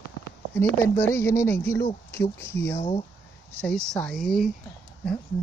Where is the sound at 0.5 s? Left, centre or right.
Centre.